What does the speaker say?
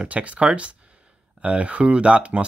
Text cards. Who that must.